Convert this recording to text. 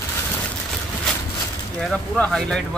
ये आएगा पूरा हाईलाइट।